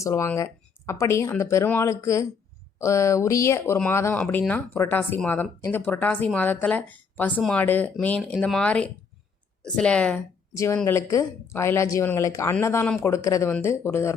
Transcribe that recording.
சொல்லுவாங்க. அப்படி அந்த பெருமாளுக்கு உரிய ஒரு மாதம் அப்படின்னா புரட்டாசி மாதம். இந்த புரட்டாசி மாதத்தில் பசுமாடு, மீன் இந்த மாதிரி சில ஜீவன்களுக்கு, வாயிலா ஜீவன்களுக்கு அன்னதானம் கொடுக்கறது வந்து ஒரு.